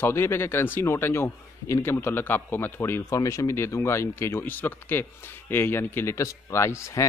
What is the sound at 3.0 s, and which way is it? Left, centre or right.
Speech, left.